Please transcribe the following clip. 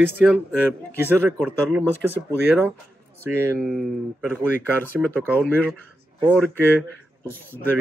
Bystial, quise recortar lo más que se pudiera sin perjudicar si me tocaba un mirror, porque pues,